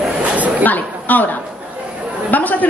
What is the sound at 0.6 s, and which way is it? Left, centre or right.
A man's voice, left.